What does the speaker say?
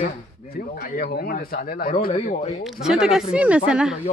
Sí, un callejón donde sale la gente. Pero le digo, Siento que sí me hacen la...